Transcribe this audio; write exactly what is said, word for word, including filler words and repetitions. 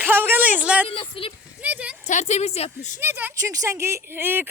Kavgalıyız lan. Silip Neden? Tertemiz yapmış. Neden? Çünkü sen gay, e,